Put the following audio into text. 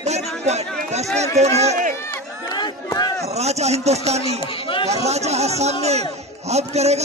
Turning point. Batsman कौन है? राजा हिंदुस्तानी, और राजा है सामने, अब करेगा।